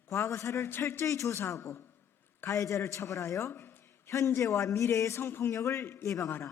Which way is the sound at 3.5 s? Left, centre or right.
Left.